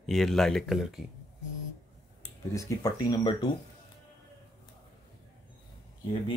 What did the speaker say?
ये lilac colour की। फिर इसकी पट्टी नंबर 2, ये भी।